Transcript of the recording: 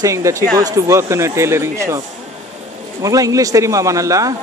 Saying that she goes to work in a tailoring shop. உங்களுக்குலாம் English தெரியுமாமா நல்லா?